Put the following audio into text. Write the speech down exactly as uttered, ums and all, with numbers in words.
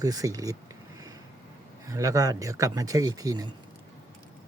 คือ สี่ ลิตร แล้วก็เดี๋ยวกลับมาเช็คอีกทีหนึ่ง